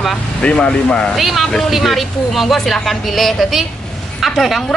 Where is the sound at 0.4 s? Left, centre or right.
Left.